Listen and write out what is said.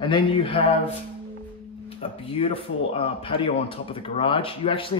And then you have a beautiful patio on top of the garage. You actually